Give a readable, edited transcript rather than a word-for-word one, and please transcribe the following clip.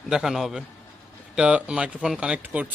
দেখানো হবে। একটা মাইক্রোফোন কানেক্ট করছি।